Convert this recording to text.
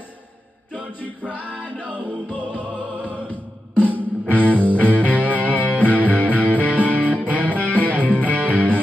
Don't you cry no more.